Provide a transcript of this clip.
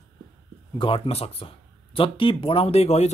घट्न सक्छ। जति बढाउँदै गयो।